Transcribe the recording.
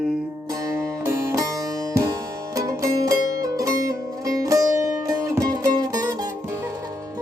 (no speech)